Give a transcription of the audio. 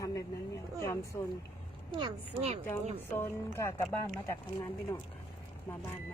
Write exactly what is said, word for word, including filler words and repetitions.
ทำแบบนั้นเนี่ยจอมซน เงียบเงียบ จอมซนค่ะกลับบ้านมาจากทำงานพี่น้อง มาบ้าน